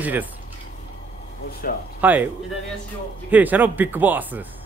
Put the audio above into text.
です。はい。左足を。弊社のビッグボスです。